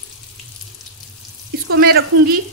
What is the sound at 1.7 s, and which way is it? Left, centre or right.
Frying, right.